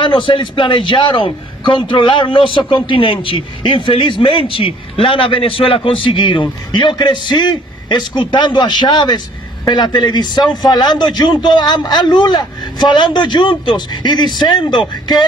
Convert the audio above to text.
Anos eles planejaram controlar nosso continente. Infelizmente, lá na Venezuela conseguiram. E eu cresci escutando a Chávez pela televisão falando junto a Lula, falando juntos e dizendo que